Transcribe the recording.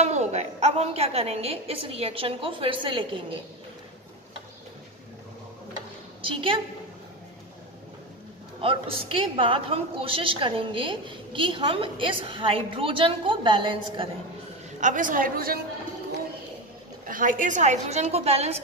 हो गए। अब हम क्या करेंगे, इस रिएक्शन को फिर से लिखेंगे, ठीक है। और उसके बाद हम कोशिश करेंगे कि हम इस हाइड्रोजन को बैलेंस करें। अब इस हाइड्रोजन को बैलेंस।